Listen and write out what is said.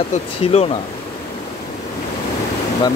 এত ছিল না। বা।